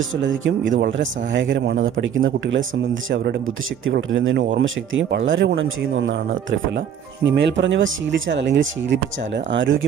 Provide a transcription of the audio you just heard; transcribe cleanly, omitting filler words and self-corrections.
ഊർജ്ജസ്വലതയ്ക്കും ഇത് വളരെ സഹായകരമാണ്. അത് പഠിക്കുന്ന കുട്ടികളെ സംബന്ധിച്ച് അവരുടെ ബുദ്ധിശക്തി വളരുന്നതിനും ഓർമ്മശക്തിയും വളരെ ഗുണം ചെയ്യുന്ന ഒന്നാണ് ത്രിഫല. ഇനി മേൽപ്പറഞ്ഞവ ശീലിച്ചാൽ അല്ലെങ്കിൽ ശീലിപ്പിച്ചാൽ ആരോഗ്യം.